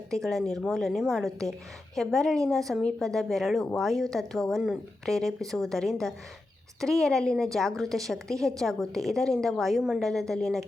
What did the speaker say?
ಶಕ್ತಿಗಳ ನಿರ್ಮೂಲನೆ ಮಾಡುತ್ತೆ. ಹೆಬ್ಬೆರಳಿನ ಸಮೀಪದ ಬೆರಳು ವಾಯು ತತ್ವವನ್ನು ಪ್ರೇರೇಪಿಸುವುದರಿಂದ ಸ್ತ್ರೀಯರಲ್ಲಿನ ಜಾಗೃತ ಶಕ್ತಿ ಹೆಚ್ಚಾಗುತ್ತೆ. ಇದರಿಂದ ವಾಯುಮಂಡಲದಲ್ಲಿನ.